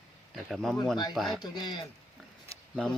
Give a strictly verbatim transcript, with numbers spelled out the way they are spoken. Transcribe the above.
แล้วก็มาม้วนปาก ตัวแดง มา